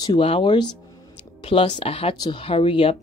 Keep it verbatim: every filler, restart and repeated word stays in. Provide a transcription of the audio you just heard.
two hours. Plus, I had to hurry up.